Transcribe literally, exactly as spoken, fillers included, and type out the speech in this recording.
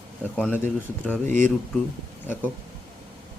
কর্ণের দৈর্ঘ্যের সূত্র হবে এ রুট টু একক।